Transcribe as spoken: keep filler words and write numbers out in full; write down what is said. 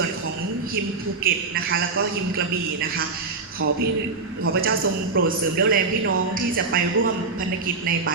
วนของฮิมภูเก็ตนะคะ แล้วก็ฮิมกระบี่นะคะ ขอพี่ขอพระเจ้าทรงโปรดเสริมเรี่ยวแรงพี่น้องที่จะไปร่วมพันธกิจในบ่าย